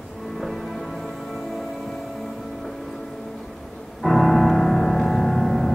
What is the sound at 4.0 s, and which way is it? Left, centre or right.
Music, centre.